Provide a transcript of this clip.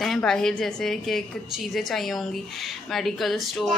हैं बाहर, जैसे कि कुछ चीज़ें चाहिए होंगी मेडिकल स्टोर।